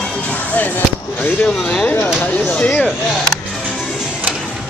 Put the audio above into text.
Hey, man. How you doing, my man? Good. Good to see you. Yeah.